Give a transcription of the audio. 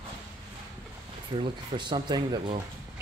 If you're looking for something that will